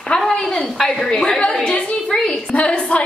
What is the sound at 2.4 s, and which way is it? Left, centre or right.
Speech, left.